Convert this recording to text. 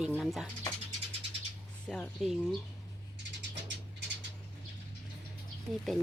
วิงนำจ้ะ สวิง นี่เป็น